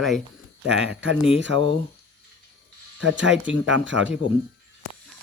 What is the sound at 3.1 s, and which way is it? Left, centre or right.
Speech, right.